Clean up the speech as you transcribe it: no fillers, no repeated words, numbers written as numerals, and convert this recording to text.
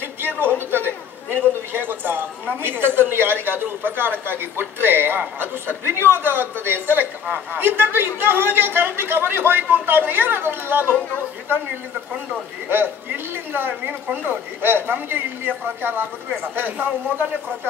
ಸಿದ್ಧಿಯನ್ನು ಹೊಂದುತ್ತದೆ. ನಿನಗೊಂದು ವಿಷಯ ಗೊತ್ತಾ? ಇದ್ದದ್ದನ್ನು ಯಾರಿಗಾದ್ರೂ ಉಪಕಾರಕ್ಕಾಗಿ ಕೊಟ್ರೆ ಅದು ಸದ್ವಿನಿಯೋಗ ಆಗ್ತದೆ ಅಂತ ಲೆಕ್ಕ. ಇದ್ದದ್ದು ಇದ್ದ ಹಾಗೆ ಕರಟಿ ಕಬರಿ ಹೋಯಿತು ಅಂತ ಆದ್ರೆ ಏನದರಲ್ಲಿ ಲಾಭ ಉಂಟು? ಇದನ್ನು ಇಲ್ಲಿಂದ ಕೊಂಡೋಗಿ, ಇಲ್ಲಿಂದ ನೀನು ಕೊಂಡೋಗಿ ನಮಗೆ ಇಲ್ಲಿಯ ಪ್ರಚಾರ ಆಗುದು ಬೇಡ. ನಾವು ಮೊದಲೇ ಪ್ರಚಾರ.